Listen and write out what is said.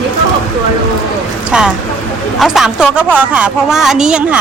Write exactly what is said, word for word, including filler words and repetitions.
นี่ก็หกตัวโล ค่ะ เอาสามตัวก็พอค่ะ เพราะว่าอันนี้ยังหา